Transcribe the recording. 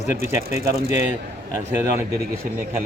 এর পিছিয়ে একটাই কারণ যে ছেলেরা অনেক ডেডিকেশন নিয়ে খেলে।